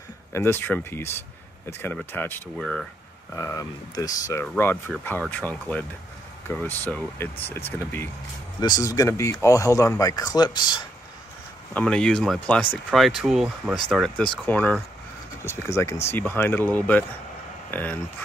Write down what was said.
And this trim piece, it's kind of attached to where this rod for your power trunk lid goes. So it's gonna be, this is gonna be all held on by clips. I'm gonna use my plastic pry tool. I'm gonna start at this corner just because I can see behind it a little bit and